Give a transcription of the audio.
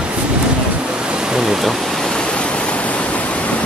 Bonito.